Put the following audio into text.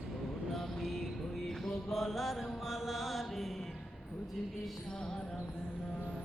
আমি হইব গলার মালা রে, খুঁজবি সারা বেলা।